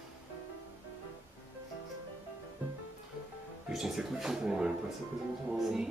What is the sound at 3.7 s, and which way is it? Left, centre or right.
Speech, centre.